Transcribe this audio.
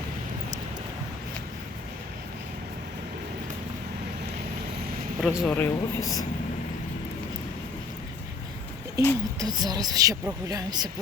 Прозорий офіс. І от тут зараз ще прогуляємося.